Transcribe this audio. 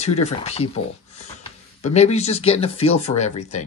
Two different people. But maybe he's just getting a feel for everything.